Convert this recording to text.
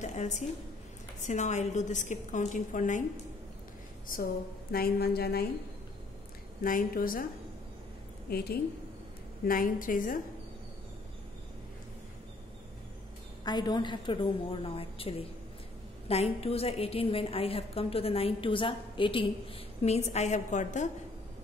The LCM. So now I'll do the skip counting for 9. So 9 1 ja 9, 9 2 ja 18, 9 3 ja. I don't have to do more now actually. 9 2 ja 18, when I have come to the 9 2 ja 18 means I have got the